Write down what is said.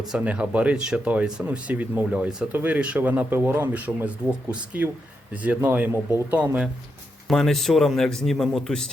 Це не габарит вважається, ну всі відмовляються. То вирішили на пилорамі, що ми з двох кусків з'єднаємо болтами. У мене все одно, як знімемо ту.